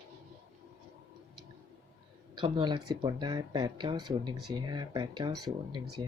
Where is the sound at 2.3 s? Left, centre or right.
Right.